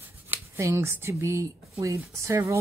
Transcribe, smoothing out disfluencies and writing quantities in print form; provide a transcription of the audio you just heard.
things to be with several